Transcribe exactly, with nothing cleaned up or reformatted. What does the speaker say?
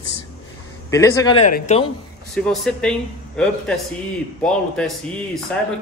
Beleza, galera? Então, se você tem Up T S I, Polo T S I, saiba